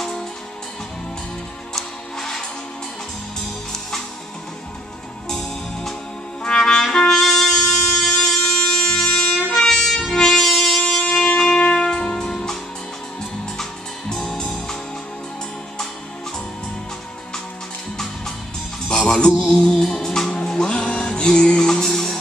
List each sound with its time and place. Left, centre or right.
1.8 s music: centre
6.6 s music: centre
13.6 s music: centre
18.9 s music: centre
21.8 s music: centre